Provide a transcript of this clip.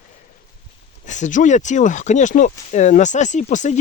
Сиджу я ціл, звісно, на сесії посидів.